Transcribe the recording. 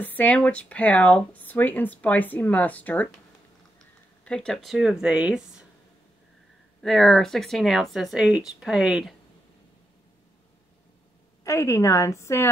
Sandwich Pal Sweet and Spicy Mustard. Picked up two of these. They're 16 ounces each, paid 89 cents.